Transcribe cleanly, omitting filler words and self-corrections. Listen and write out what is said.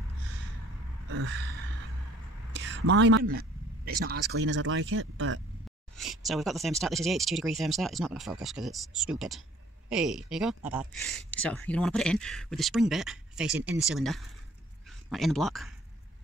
It's not as clean as I'd like it, but... So we've got the thermostat. This is the 82-degree thermostat. It's not going to focus because it's stupid. Hey, there you go. Not bad. So you're going to want to put it in with the spring bit facing in the cylinder, right in the block.